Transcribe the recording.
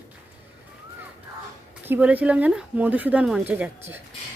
কি বলেছিলাম জানো, মধুসূদন মঞ্চে যাচ্ছি।